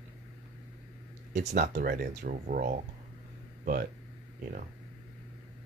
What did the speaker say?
It's not the right answer overall, but you know.